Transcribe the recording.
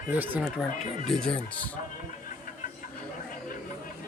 వేస్తున్నటువంటి డిజైన్స్.